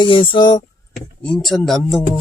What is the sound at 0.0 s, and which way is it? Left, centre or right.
Speech, left.